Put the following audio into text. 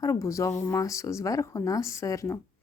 гарбузову масу зверху на сирну.